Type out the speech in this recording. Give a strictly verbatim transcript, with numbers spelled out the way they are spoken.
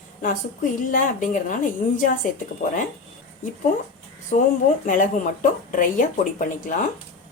நான் சுக்கு இல்லை அப்படிங்கிறதுனால இஞ்சா சேர்த்துக்க போகிறேன். இப்போது சோம்பும் மிளகும் மட்டும் ட்ரையாக பொடி பண்ணிக்கலாம்.